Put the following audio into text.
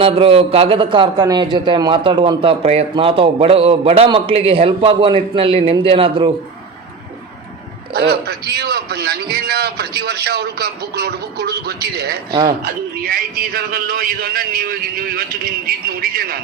ಏನಾದರೂ ಕಾಗದ ಕಾರ್ಖಾನೆಯ ಜೊತೆ ಮಾತಾಡುವಂಥ ಪ್ರಯತ್ನ ಅಥವಾ ಬಡ ಬಡ ಮಕ್ಕಳಿಗೆ ಹೆಲ್ಪ್ ಆಗುವ ನಿಟ್ಟಿನಲ್ಲಿ ನಿಮ್ದೇನಾದರೂ? ಅಲ್ಲ, ನನಗೇನ ಪ್ರತಿ ವರ್ಷ ಅವರು ಬುಕ್ ನೋಟ್ಬುಕ್ ಕೊಡೋದು ಗೊತ್ತಿದೆ. ಅದು ರಿಯಾಯಿತಿ ದರದಲ್ಲೋ ಇದನ್ನ ನೀವು ಇವತ್ತು ನಿಮ್ದು ಇದ್ ನೋಡಿದ್ದೆ ನಾನು.